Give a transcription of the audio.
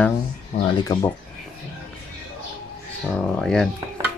Ng mga alikabok. So, ayan.